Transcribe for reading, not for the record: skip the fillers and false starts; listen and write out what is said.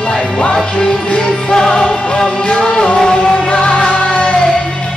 Like watching tears fall from your eyes.